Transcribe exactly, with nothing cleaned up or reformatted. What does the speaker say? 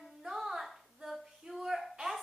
Not the pure